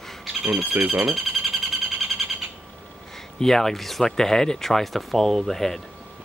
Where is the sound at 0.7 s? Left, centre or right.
Right.